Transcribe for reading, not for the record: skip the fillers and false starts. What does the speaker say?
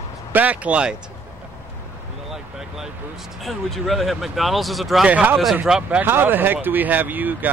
Backlight. You don't like backlight boost? Would you rather have McDonald's as a drop? Okay, as a drop back? How the heck do we have you guys?